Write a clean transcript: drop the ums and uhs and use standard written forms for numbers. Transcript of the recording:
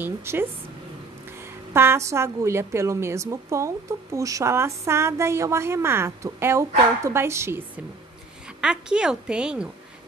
Passo a agulha pelo mesmo ponto, puxo a laçada e eu arremato. É o ponto baixíssimo. Aqui eu tenho